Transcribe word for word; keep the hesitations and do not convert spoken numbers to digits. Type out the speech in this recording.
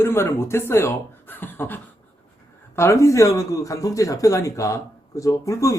이런 말을 못했어요. 바람 피세요 하면 그 간통죄 잡혀가니까. 그죠? 불법이.